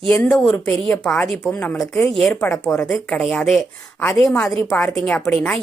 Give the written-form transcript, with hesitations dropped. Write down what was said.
எந்த ஒரு பெரிய பாதிப்பும் நம்மளுக்கு ஏற்பட போறது கிடையாது. அதே மாதிரி பார்த்தீங்க அப்படின்னா